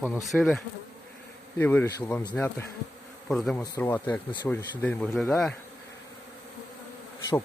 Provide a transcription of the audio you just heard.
Поносили і вирішив вам зняти, продемонструвати, як на сьогоднішній день виглядає. Що.